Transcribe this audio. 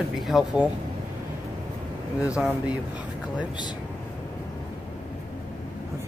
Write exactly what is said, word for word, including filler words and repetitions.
Be helpful in the zombie apocalypse.